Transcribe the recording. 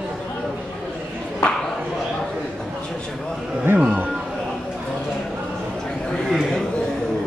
Io no.